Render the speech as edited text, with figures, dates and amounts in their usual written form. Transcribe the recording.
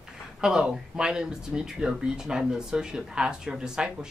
Hello, my name is Demetrio Beach, and I'm the Associate Pastor of Discipleship.